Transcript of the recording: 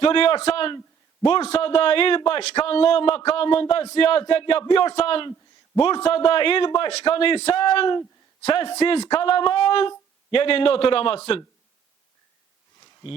Oturuyorsan, Bursa'da il başkanlığı makamında siyaset yapıyorsan, Bursa'da il başkanıysan sessiz kalamaz, yerinde oturamazsın.